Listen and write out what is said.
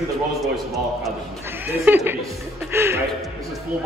The Rolls Royce of all car businesses. This is a beast, right? This is full.